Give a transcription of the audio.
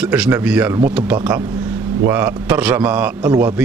الأجنبية المطبقة والترجمة الوظيفية.